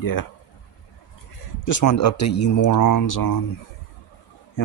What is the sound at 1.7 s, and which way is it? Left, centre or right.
Speech, left.